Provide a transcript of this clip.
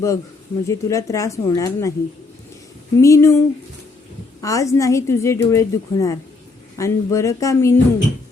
बघ, म्हणजे तुला त्रास होणार नाही. मीनू, आज नाही तुझे डोळे दुखणार. आणि बरं का मीनू.